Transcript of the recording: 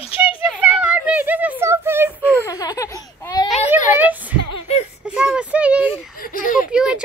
Cakes fell on me. This is so painful. Anyways, as I was saying, I hope you enjoyed.